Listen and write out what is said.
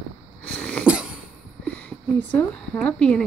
He's so happy and